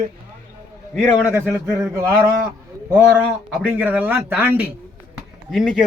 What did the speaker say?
வீர வணக்கம் செலுத்துறதுக்கு வாரோம் போகிறோம் அப்படிங்கிறதெல்லாம் தாண்டி இன்னைக்கு.